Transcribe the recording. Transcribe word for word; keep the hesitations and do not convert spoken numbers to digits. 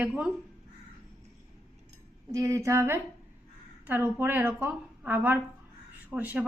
বেগুন দিয়ে দিতে হবে। তার উপরে এরকম আবার সর্ষে।